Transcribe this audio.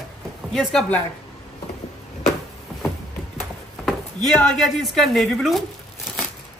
ये इसका ब्लैक, ये आ गया जी इसका नेवी ब्लू।